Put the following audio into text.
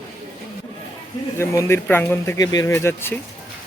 যে মন্দির প্রাঙ্গণ থেকে বের হয়ে যাচ্ছি।